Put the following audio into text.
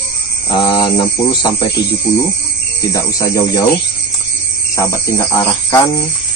60 sampai 70, tidak usah jauh-jauh. Sahabat tinggal arahkan.